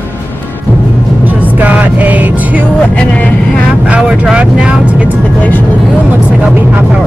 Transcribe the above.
Just got a 2.5 hour drive now to get to the Glacier Lagoon. Looks like I'll be half hour